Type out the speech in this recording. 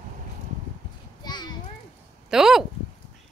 Dad. Two.